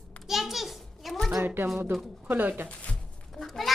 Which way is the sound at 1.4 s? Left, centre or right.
Right.